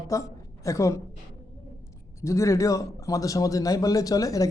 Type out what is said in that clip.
এখন যদি রেডিও আমাদের সমাজে নাই বললেই চলে, এটা।